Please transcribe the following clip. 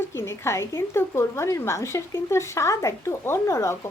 কিনে খাই, কিন্তু কোরবানির মাংসের কিন্তু স্বাদ একটু অন্যরকম।